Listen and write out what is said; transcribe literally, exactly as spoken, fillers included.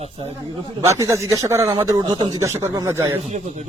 বাকি যা জিজ্ঞাসা করার আমাদের ঊর্ধ্বতন জিজ্ঞাসা করবে, আমরা যাই এখন।